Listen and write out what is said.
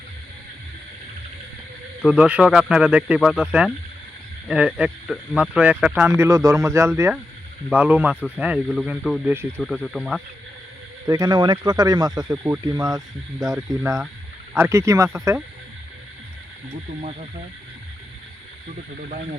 তো দর্শক আপনারা দেখতেই পারতেছেন, মাত্র একটা টান দিল ধর্মজাল দিয়া, ভালো মাছ আছে। হ্যাঁ, এগুলো কিন্তু দেশি ছোট ছোট মাছ। তো এখানে অনেক প্রকারের মাছ আছে, পুঁটি মাছ, দারকিনা, আর কি কি মাছ আছে? গুতুম মাছ আছে, ছোট ছোট বাইমের।